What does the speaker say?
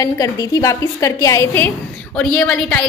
कर दी थी, वापस करके आए थे। और ये वाली टाइल।